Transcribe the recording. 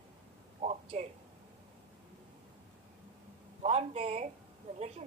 Folktale. One day, the little